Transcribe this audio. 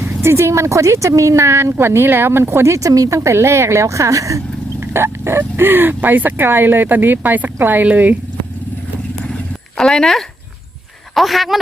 จริงๆ มันควรที่จะมีนานกว่านี้แล้ว มันควรที่จะมีตั้งแต่แรกแล้วค่ะ ไปสักไกลเลยตอนนี้ไปสักไกลเลย อะไรนะ เอาหักมัน